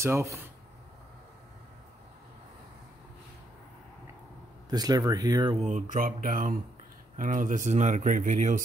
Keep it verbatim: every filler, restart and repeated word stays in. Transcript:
Itself. This lever here will drop down. I know this is not a great video.